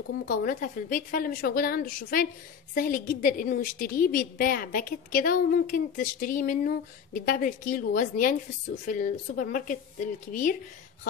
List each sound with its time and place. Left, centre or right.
0.3 s a woman's voice: left